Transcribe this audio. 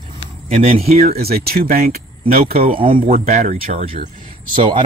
And then here is a 2-bank NOCO onboard battery charger. So I